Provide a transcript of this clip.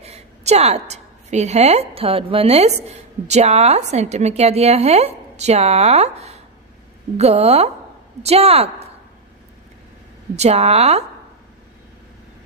Chart. फिर है third one is जा, सेंटर में क्या दिया है? जा ग जाक, जा।